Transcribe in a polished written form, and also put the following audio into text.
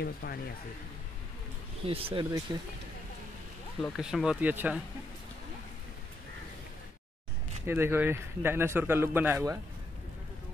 पानी ऐसे। इस साइड देखिए लोकेशन बहुत ही अच्छा है। ये देखो ये डायनासोर का लुक बनाया हुआ है।